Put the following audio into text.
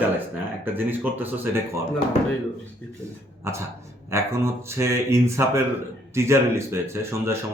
চালাইস না, একটা জিনিস করতেছো সেটা কর। না, ওটাই। আচ্ছা, এখন হচ্ছে ইনসাফের টিজার রিলিজ পেয়েছে সন্ধ্যার সময়।